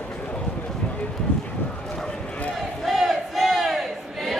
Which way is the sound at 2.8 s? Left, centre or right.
Centre.